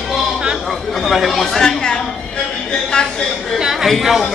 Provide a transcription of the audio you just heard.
I thought I had one second. Hey, yo.